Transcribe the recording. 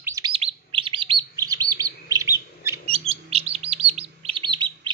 (no speech)